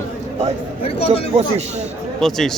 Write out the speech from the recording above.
25। 25।